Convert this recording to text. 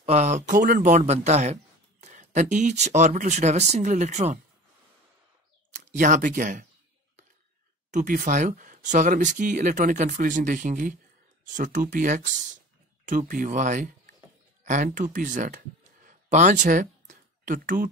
Covalent bond बनता है, then each orbital should have a single electron. यहां पे क्या है? 2p5। सो अगर हम इसकी इलेक्ट्रॉनिक कॉन्फ़िगरेशन देखेंगे, so 2px, 2py and 2pz, 5 है तो 2।